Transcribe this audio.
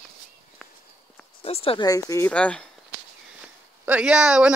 Must have hay fever. But yeah, when